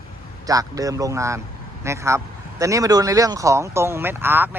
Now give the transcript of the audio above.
จากเดิมโรงงานนะครับแต่นี้มาดูในเรื่องของตรงเม็ดอาร์ค